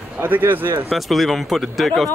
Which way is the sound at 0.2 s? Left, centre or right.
Right.